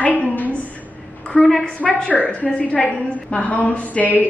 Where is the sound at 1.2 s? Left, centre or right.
Left.